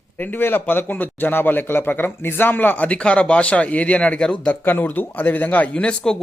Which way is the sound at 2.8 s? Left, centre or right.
Left.